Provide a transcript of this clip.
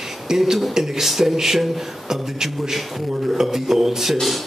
into an extension of the Jewish quarter of the Old City.